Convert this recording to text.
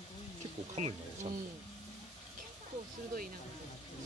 結構噛むんだね、ちゃんと。うん。結構鋭いな。